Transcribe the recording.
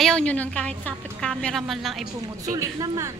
Ayaw nyo nun kahit sa camera man lang ay pumuti. Sulit naman.